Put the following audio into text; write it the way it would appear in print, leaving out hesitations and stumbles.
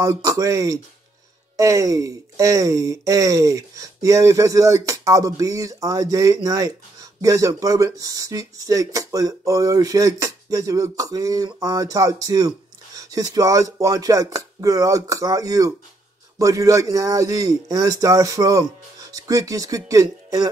Grade A, A, A. Yeah, we fancy like Applebee's on a date night. Get some bourbon street steak with Oreo shake. Get some whipped cream on top too. Six straws, one check. Girl, I caught you. But you like an ID and start from squeaky squeaking in.